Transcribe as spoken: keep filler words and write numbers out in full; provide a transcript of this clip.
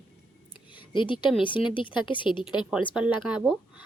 যে দিকটা মেশিনের দিক থাকে সেই দিকটায় ফলস পাড় লাগাবো।